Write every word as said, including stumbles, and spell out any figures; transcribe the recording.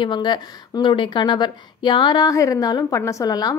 இவங்க உங்களுடைய கணவர் யாராக இருந்தாலும் பண்ண சொல்லலாம்.